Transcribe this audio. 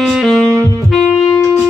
(no speech)